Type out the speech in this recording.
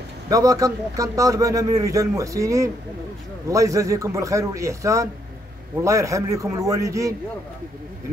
دابا كنطالب أنا من الرجال المحسنين، الله يجازيكم بالخير والإحسان والله يرحم لكم الوالدين.